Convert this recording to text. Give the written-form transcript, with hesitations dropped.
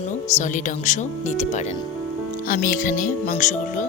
Solid অংশ নিতে পারেন। আমি এখানে মাংসগুলো